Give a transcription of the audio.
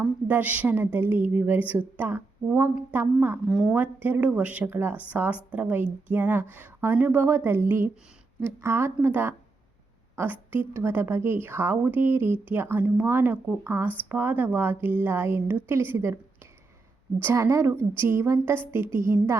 ಸಂದರ್ಶನದಲ್ಲಿ ವಿವರಿಸುತ್ತಾ, ತಮ್ಮ 32 ವರ್ಷಗಳ ಶಸ್ತ್ರವೈದ್ಯನ ಅನುಭವದಲ್ಲಿ ಆತ್ಮದ ಅಸ್ತಿತ್ವದ ಬಗ್ಗೆ ಯಾವುದೇ ರೀತಿಯ ಅನುಮಾನಕ್ಕೂ ಆಸ್ಪದವಿಲ್ಲ ಎಂದು ತಿಳಿಸಿದರು. ಜನರು ಜೀವಂತ ಸ್ಥಿತಿಯಿಂದ.